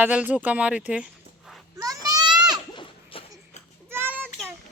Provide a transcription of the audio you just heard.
दादाला झोका मार इथे.